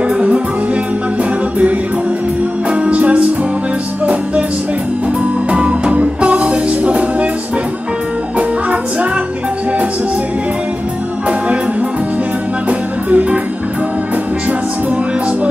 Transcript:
Who can I be? Just foolish, foolish me. Foolish, foolish me. I'm talking, can't you see? And who can I be? Just foolish.